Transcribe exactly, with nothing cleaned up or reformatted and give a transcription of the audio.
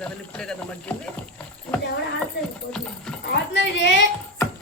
కదండి, ఇప్పుడే కదా మగ్గింది. ఎవరు ఆడలేదు. ఆడుతున్నారు.